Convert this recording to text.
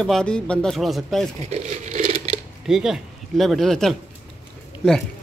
बाद ही बंदा छुड़ा सकता है इसको, ठीक है। ले बेटे ले, चल ले।